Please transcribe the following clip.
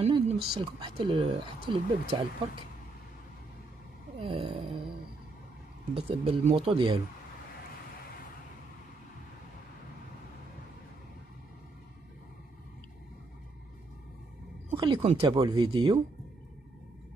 نوصلكم حتى للباب تاع ال parc بال moto ديالو. وخليكم تتابعوا الفيديو.